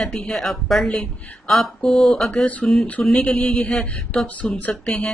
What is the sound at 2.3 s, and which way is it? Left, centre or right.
A woman's voice, centre.